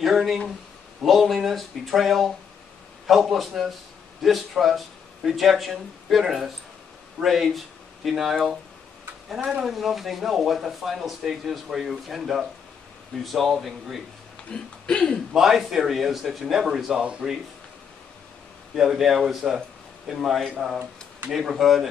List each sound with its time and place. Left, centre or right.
0.0 s speech: centre
14.5 s speech: centre
15.3 s speech: centre
18.8 s speech: centre